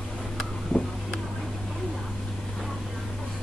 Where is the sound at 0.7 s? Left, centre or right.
Left.